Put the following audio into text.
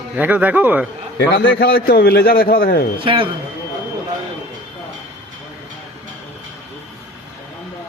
দেখো দেখো। এখান থেকে খেলা দেখতে পাবি, লেজার খেলা দেখা যাবে। ছেড়ে।